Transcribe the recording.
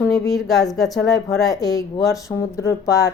সুনিবিড় গাছগাছালায় ভরা এই গোয়ার সমুদ্র পাড়।